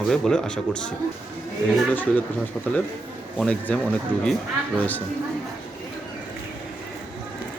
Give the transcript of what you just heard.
হবে বলে আশা করছি। এই হলো শরীয়তপুর হাসপাতালের অনেক জ্যাম, অনেক রোগী রয়েছে।